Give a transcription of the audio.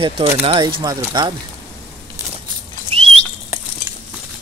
Retornar aí de madrugada.